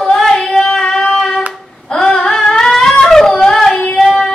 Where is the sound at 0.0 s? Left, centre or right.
Centre.